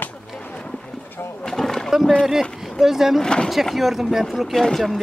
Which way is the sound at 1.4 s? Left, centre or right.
Centre.